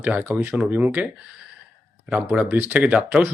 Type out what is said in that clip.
High commission অভিমুখে Rampura bridge থেকে যাত্রাও।